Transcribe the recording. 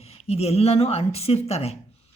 ಇದೆಲ್ಲನೂ ಅಂಟಿಸಿರ್ತಾರೆ.